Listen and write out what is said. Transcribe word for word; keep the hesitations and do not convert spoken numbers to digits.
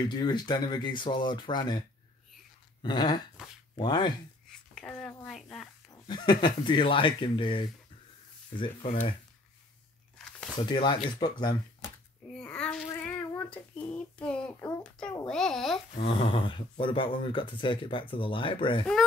Do you wish Danny McGee swallowed Franny? Why? Because I like that book. Do you like him, do you? Is it funny? So do you like this book then? Yeah, I really want to keep it. Don't do it. Oh, what about when we've got to take it back to the library? No.